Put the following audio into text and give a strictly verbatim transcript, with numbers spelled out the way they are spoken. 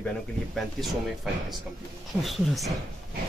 बहनों के लिए पैंतीस सौ में five piece complete. खूबसूरत सर।